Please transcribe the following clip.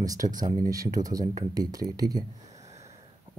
Semester examination 2023, ठीक है।